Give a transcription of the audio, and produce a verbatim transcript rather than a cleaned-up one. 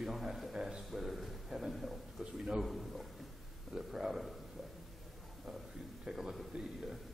We don't have to ask whether heaven helped, because we know who helped them. They're proud of it, in fact. Uh, if you take a look at the uh,